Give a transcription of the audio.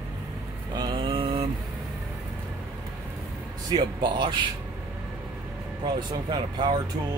See a Bosch, probably some kind of power tool.